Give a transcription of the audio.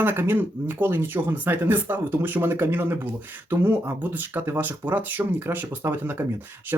На камін ніколи нічого, знаєте, не ставив, тому що в мене каміна не було. Тому буду чекати ваших порад, що мені краще поставити на камін. Ще